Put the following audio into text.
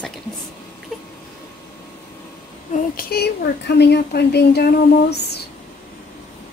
Seconds. Okay, we're coming up on being done almost.